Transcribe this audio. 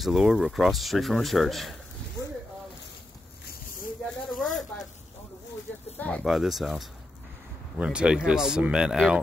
The Lord, we're across the street from a church. Right by this house. We're going to take this cement out.